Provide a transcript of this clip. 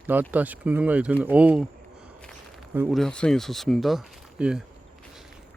낫다 싶은 생각이 드는. 어우, 우리 학생이 있었습니다. 예.